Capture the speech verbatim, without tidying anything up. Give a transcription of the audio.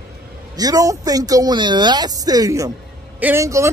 You don't think going into that stadium, it ain't gonna